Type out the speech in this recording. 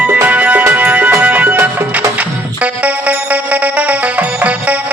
(no speech)